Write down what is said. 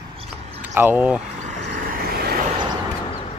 เอา